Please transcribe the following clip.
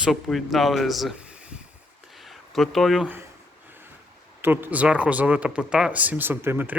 Все поєднали з плитою. Тут зверху залита плита 7 см.